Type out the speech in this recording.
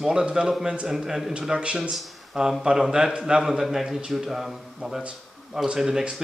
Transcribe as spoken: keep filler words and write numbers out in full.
Smaller developments and, and introductions, um, but on that level and that magnitude, um, well, that's, I would say, the next